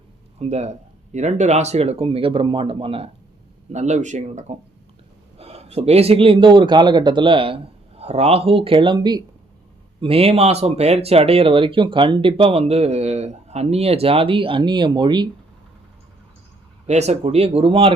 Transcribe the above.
அந்த இரண்டு ராசிகளுக்கும் மிக பிரம்மாண்டமான நல்ல விஷயங்கள் நடக்கும். ஸோ பேசிக்கலி இந்த ஒரு காலகட்டத்தில் ராகு கிளம்பி மே மாதம் பெயர்ச்சி அடையிற வரைக்கும் கண்டிப்பாக வந்து அந்நிய ஜாதி அந்நிய மொழி பேசக்கூடிய குருமார்.